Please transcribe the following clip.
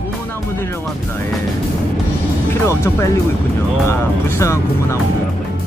고무나무들이라고 합니다. 예. 피를 엄청 빨리고 있군요. 아, 불쌍한 고무나무들.